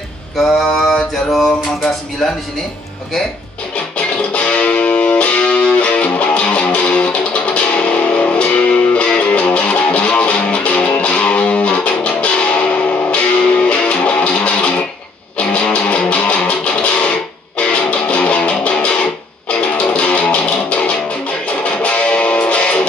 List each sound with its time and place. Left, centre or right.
0.9 s mantra: centre
4.3 s music: left